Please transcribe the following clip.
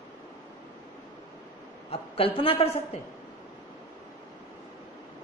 आप कल्पना कर सकते हैं?